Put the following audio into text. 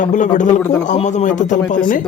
డబ్బుల విడుదలకు ఆమోదం అయితే తెలపాలని.